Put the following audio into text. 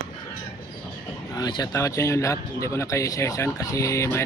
Shout out sa inyo lahat. Hindi ko na kayo isa-isahan kasi.